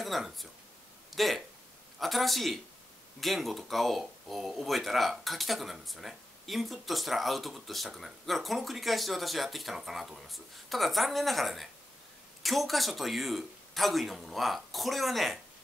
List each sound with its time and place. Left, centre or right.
0.0 s speech: centre